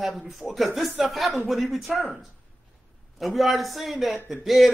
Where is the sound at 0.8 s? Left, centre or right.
Centre.